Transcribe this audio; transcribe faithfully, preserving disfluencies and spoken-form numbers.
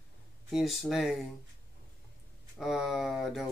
He slay uh, the